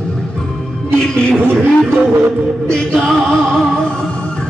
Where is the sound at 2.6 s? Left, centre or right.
Centre.